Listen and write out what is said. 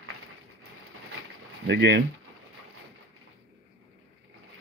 Again.